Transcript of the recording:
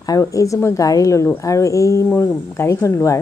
আৰু এই যে মই গাড়ী ল'লোঁ আৰু এই মোৰ গাড়ীখন লোৱাৰ।